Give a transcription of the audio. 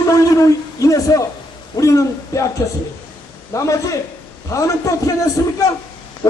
논리로 인해서 우리는 빼앗겼습니다. 나머지 반은 또 어떻게 됐습니까?